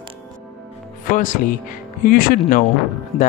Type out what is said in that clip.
Firstly, you should know that